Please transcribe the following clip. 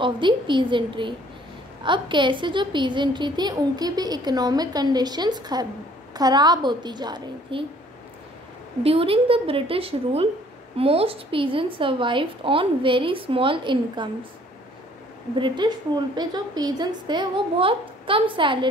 Of the peasantry. अब कैसे जो पीजेंट्री थी उनकी भी इकोनॉमिक कंडीशंस ख़राब होती जा रही थी। During the British rule most peasants survived on very small incomes. British rule पे जो पीजेंट्स थे वो बहुत कम सैलरी।